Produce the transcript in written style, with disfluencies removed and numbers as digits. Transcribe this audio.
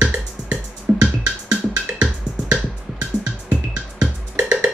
(no speech)